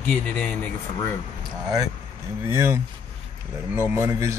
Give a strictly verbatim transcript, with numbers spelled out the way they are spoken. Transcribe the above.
Getting it in, nigga, for real. All right, M V M. Let them know Money Vision.